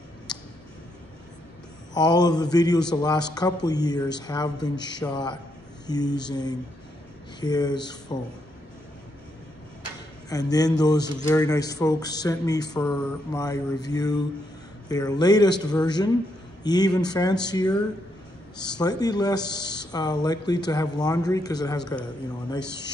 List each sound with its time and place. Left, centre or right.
2.0 s speech: centre
10.3 s speech: centre